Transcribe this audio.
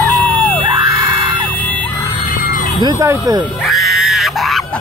Grita, Iker.